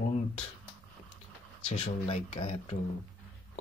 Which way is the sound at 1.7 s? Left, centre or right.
Left.